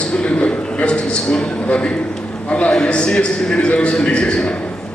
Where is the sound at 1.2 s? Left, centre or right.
Centre.